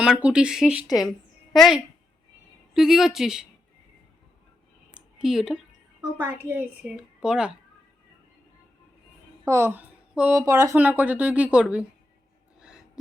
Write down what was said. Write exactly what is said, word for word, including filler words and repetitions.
আমার কুটির সিস্টেম। এই, তুই কি করছিস? কি ওটা? ও পাঠিয়েছে। পড়া? ও ও পড়াশোনা করছে, তুই কি করবি?